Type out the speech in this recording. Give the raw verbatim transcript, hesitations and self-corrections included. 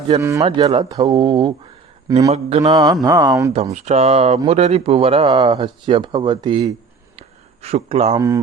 జన్మజలధౌ నిమగ్నానాం దంష్ట్రా మురరిపువరాహస్య భవతి. శుక్లాం.